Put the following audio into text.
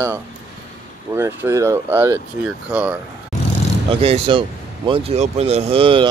Now, we're going to show you how to add it to your car. Okay, so once you open the hood,